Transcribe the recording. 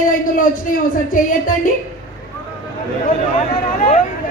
ఇందులో వచ్చినాయి ఒకసారి చెయ్యెత్తండి.